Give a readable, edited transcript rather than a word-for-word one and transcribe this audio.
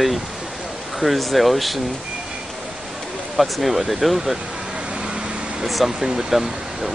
They cruise the ocean. Fucks me what they do, but there's something with them that